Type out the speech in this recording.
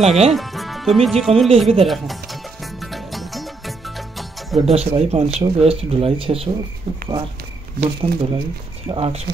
लगे तो मैं जी कनु लेख भी दे रखूँ। गड्ढा सफाई 500, वेस्ट ढुलाई 600, कार बर्तन धुलाई 800।